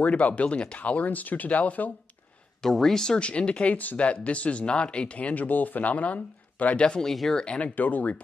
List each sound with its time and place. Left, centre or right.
0.0 s speech: left
2.6 s speech: centre; by 6.8 s left
6.8 s speech: centre
7.1 s speech: centre
7.4 s speech: left
7.7 s speech: left